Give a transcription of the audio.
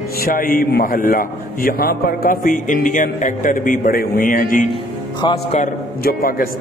शाही मोहल्ला। यहाँ पर काफ़ी इंडियन एक्टर भी बड़े हुए हैं जी, खासकर जो पाकिस्तान।